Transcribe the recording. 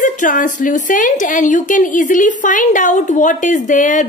Translucent and you can easily find out what is there.